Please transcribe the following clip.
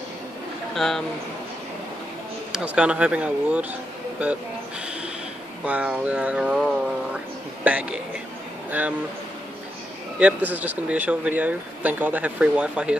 I was kind of hoping I would, but wow, baggy. Yep, this is just going to be a short video. Thank God they have free Wi-Fi here.